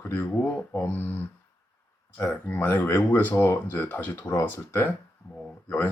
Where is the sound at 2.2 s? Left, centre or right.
Centre.